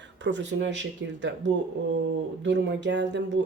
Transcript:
Profesyonel şekilde bu duruma geldim. Bu.